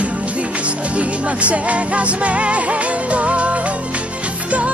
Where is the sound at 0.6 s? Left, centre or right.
Right.